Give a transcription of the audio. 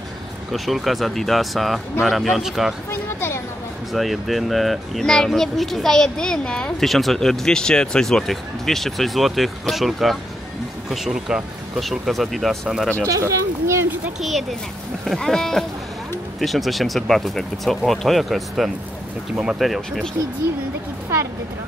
Koszulka z Adidasa na ramionczkach. Fajny materiał nawet. Za jedyne. Ile ona Nie wiem, czy kosztuje? za jedyne. 1200 coś złotych. 200 coś złotych, koszulka z Adidasa na ramionczkach. Szczerze, nie wiem, czy takie jedyne. Ale 1800 batów jakby co. O, to jaka jest ten, jaki ma materiał śmieszny. Taki dziwny, taki twardy trochę.